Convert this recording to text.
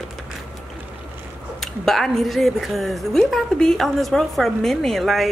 But I needed it because we about to be on this road for a minute.